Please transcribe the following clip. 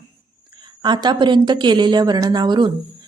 आतापर्यंत केलेल्या वर्णनावरून.